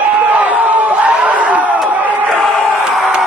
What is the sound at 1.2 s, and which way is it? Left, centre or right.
Crowd, right.